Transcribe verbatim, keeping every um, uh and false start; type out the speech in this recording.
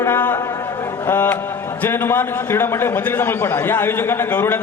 अ, जय हनुमान क्रीडा मंडळ मजरे जांभूळपाडा या आयोजकांना गौरवण्यात.